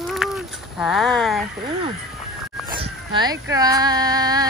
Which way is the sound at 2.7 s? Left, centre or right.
Centre.